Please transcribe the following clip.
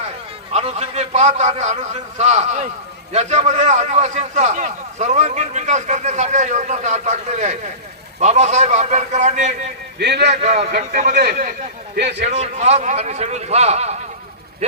अनुसूची 5 आणि अनुसूची 6 याच्यामध्ये आदिवासींचा सर्वांगीण विकास करण्यासाठी या योजना टाकलेल्या आहेत. बाबासाहेब आंबेडकरांनी लिहिल्या घटनेमध्ये हे शेड्यूल 5 आणि शेड्यूल 6 हे.